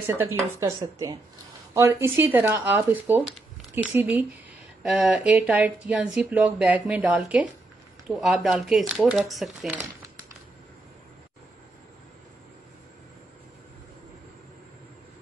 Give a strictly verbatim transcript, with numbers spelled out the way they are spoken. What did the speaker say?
तक यूज़ कर सकते हैं। और इसी तरह आप इसको किसी भी एयर टाइट या zip lock bag में डाल के तो आप डाल के इसको रख सकते हैं।